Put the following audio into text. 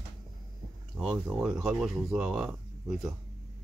הרג את הראש, אחד ראש זרוע רע, ריצה.